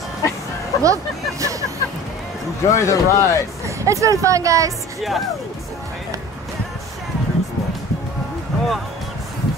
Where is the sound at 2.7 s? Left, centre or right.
Left.